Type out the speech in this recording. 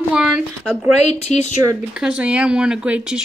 I'm wearing a gray t-shirt because I am wearing a gray t-shirt.